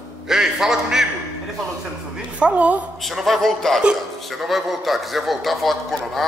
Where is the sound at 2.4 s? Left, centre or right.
Centre.